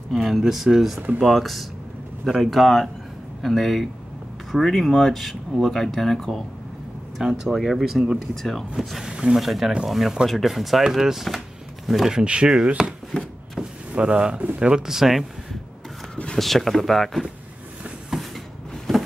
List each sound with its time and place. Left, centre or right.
0.1 s speech: centre
7.2 s speech: centre
8.7 s speech: centre
9.4 s speech: centre
11.2 s a sound: centre
12.3 s speech: centre
13.6 s a sound: right
14.6 s speech: centre
16.3 s speech: centre